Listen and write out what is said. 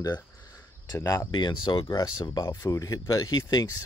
To not being so aggressive about food. But he thinks